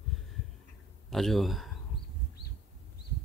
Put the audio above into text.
아주.